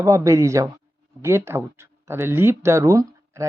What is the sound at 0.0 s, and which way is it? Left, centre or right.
Speech, centre.